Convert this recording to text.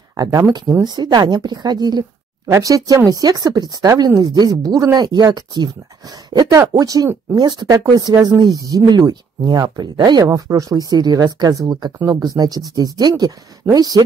А дамы к ним на свидание приходили. Вообще темы секса представлены здесь бурно и активно. Это очень место такое, связанное с землей, Неаполь. Да? Я вам в прошлой серии рассказывала, как много значит здесь деньги, но и секс.